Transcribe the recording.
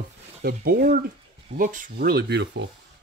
The board looks really beautiful.